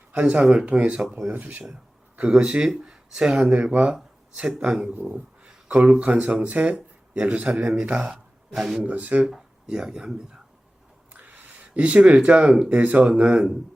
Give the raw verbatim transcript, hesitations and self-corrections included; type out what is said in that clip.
환상을 통해서 보여주셔요. 그것이 새 하늘과 새 땅이고 거룩한 성 새 예루살렘이다 라는 것을 이야기합니다. 이십일 장에서는